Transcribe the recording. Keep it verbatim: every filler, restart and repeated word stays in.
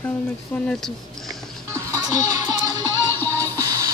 Trying to make fun of.